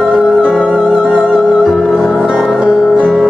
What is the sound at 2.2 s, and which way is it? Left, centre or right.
Music, centre.